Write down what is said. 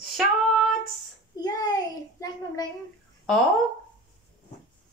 Shorts! Yay! Langt om længe. Og